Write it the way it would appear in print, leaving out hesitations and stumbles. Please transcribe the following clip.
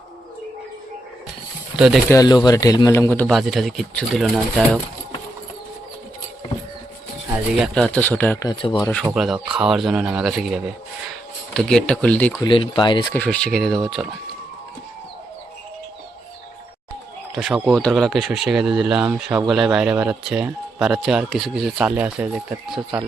তো দেখতে পারলে উপরে ঢেল মারলাম, কিন্তু বাজি টাজি কিচ্ছু দিল না। যাই হোক, আর এদিকে একটা হচ্ছে ছোটো, একটা হচ্ছে বড় শোকরা, দাও খাওয়ার জন্য নামা গেছে কীভাবে। তো গেটটা খুলে দিই, খুলে বাইরে এসে সর্ষে খেতে দেবো, চলো। তো সব কবুতরগুলোকে সর্ষে খেতে দিলাম, সবগুলাই বাইরে বাড়াচ্ছে বাড়াচ্ছে, আর কিছু কিছু চালে আছে, দেখতে পাচ্ছ চালে।